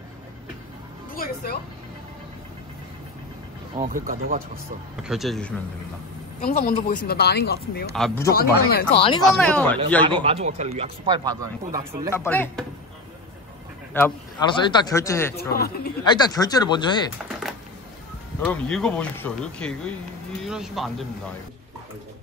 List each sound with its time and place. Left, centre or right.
1.1 s music: left
3.7 s speech: right
5.0 s speech: centre
6.4 s speech: left
7.9 s speech: centre
8.3 s speech: left
9.2 s speech: centre
10.0 s speech: centre
12.1 s speech: centre
13.9 s speech: centre
15.5 s speech: left
16.1 s speech: centre
18.4 s speech: centre